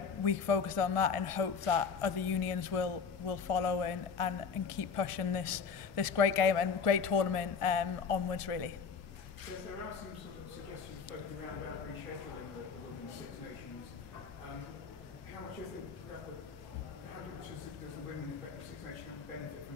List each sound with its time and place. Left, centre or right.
0.2 s a man's voice: left